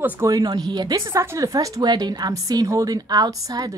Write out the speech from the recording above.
What's going on here? This is actually the first wedding I'm seeing holding outside the